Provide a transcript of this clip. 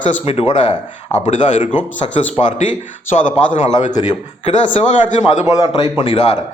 Success மீட்டு கூட அப்படி தான் இருக்கும், success party. So அதை பார்த்து நல்லாவே தெரியும். கிட்ட சிவகார்த்தியும் அது போல தான் ட்ரை பண்ணுகிறார்.